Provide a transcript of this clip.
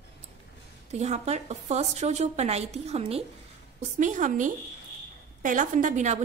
तो यहाँ पर फर्स्ट रो जो बनाई थी हमने, उसमें हमने पहला फंदा बिना बुने।